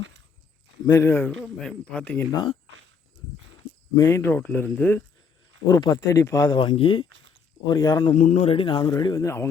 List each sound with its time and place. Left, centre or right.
0.9 s speech: centre
3.9 s speech: centre
8.1 s speech: left; by 9.5 s centre